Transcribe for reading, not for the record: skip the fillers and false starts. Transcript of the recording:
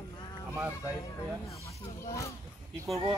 আমার দায়িত্ব কি করব?